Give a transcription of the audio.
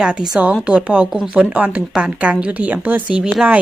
าที่ 2 ตรวจพ้อกลุ่มฝนอ่อนถึงปานกลางอยู่ที่อำเภอศรีวิไล